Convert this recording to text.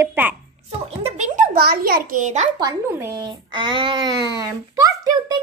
So இந்த window காலியாக இருக்கே, ஏதாவது பண்ணுமே. பாசிட்டிவ்.